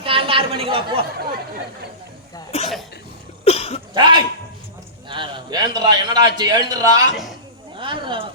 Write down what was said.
காலைல 6 மணிக்கு வா போ. டேய், எழுந்துடா, என்னடா ஆச்சு, எழுந்துடா.